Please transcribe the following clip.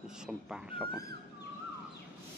ชมป่าครับผม